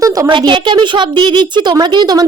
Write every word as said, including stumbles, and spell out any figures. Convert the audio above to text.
তোমরা দিয়ে একে আমি সব দিয়ে দিচ্ছি, তোমরা কিন্তু তোমাদের।